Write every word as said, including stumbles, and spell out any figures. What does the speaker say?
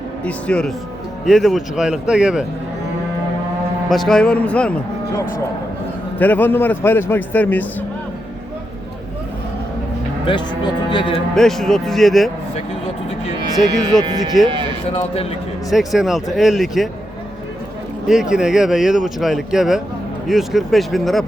İstiyoruz. yedi buçuk aylık da gebe. Başka hayvanımız var mı? Yok şu anda. Telefon numarası paylaşmak ister miyiz? beş yüz otuz yedi beş yüz otuz yedi sekiz yüz otuz iki sekiz yüz otuz iki seksen altı elli iki seksen altı elli iki. İlkine gebe, yedi buçuk aylık gebe, yüz kırk beş bin lira.